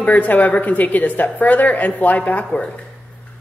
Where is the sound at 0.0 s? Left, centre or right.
Left.